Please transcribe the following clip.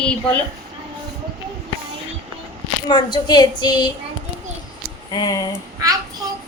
বলো। মাংস খেয়েছি। হ্যাঁ।